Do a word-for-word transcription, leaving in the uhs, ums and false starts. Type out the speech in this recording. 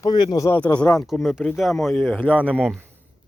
Відповідно, завтра зранку ми прийдемо і глянемо.